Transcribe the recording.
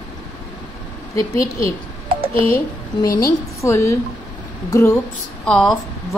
Repeat it. A meaningful groups of